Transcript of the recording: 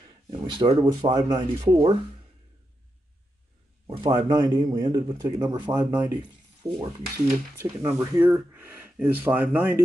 And we started with 594, or 590, and we ended with ticket number 594. If you see the ticket number here is 590.